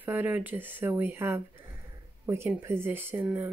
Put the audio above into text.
Photo just so we can position them.